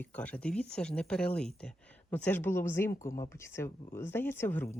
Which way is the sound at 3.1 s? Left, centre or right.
Centre.